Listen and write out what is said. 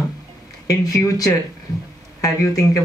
In future, have you think?